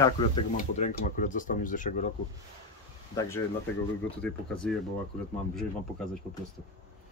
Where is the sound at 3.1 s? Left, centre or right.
Centre.